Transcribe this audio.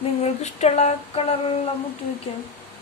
നിങ്ങൾക്ക് ഇഷ്ടമുള്ള കളറുള്ള മുക്കി വെക്കാം.